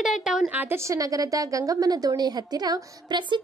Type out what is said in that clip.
Town ಆದರ್ಶ ನಗರದ ಗಂಗಮ್ಮನ ದೋಣಿ ಹತ್ತಿರ ಪ್ರಸಿದ್ಧ.